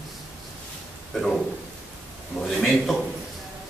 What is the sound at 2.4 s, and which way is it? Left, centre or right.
Speech, centre.